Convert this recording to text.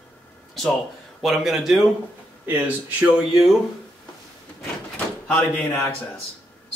So what I'm going to do is show you how to gain access.